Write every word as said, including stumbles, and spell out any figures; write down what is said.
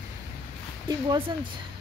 It wasn't.